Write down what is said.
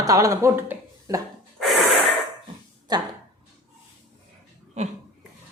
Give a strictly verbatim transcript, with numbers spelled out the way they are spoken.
அவ்வளோதான் போட்டுட்டேன். இந்தா சாப்பிடு. ம்.